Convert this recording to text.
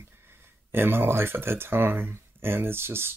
in my life at that time. And it's just